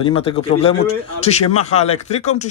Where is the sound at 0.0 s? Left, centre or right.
Centre.